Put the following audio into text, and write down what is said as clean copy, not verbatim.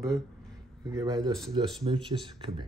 Boo. You get ready little smooches? Come here.